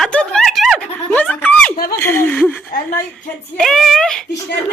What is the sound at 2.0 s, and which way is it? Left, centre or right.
Chuckle, left.